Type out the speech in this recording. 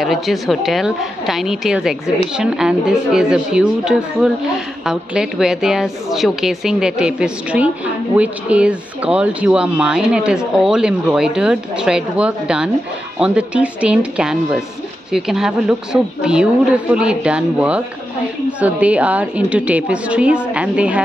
Kerridges Hotel Tiny Tales exhibition, and this is a beautiful outlet where they are showcasing their tapestry, which is called You Are Mine. It is all embroidered thread work done on the tea-stained canvas. So you can have a look, so beautifully done work. So they are into tapestries and they have